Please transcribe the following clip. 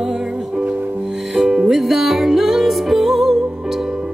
With Ireland's bold.